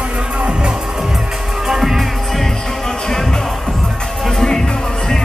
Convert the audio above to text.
Orientation agenda. 'Cause we dance.